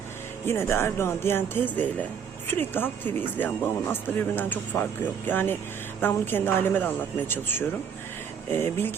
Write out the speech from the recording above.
Yine de Erdoğan diyen teyzeyle sürekli Halk TV izleyen babamın aslında birbirinden çok farkı yok. Yani ben bunu kendi aileme de anlatmaya çalışıyorum. Bilgi